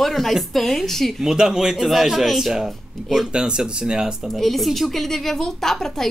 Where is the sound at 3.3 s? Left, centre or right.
Right.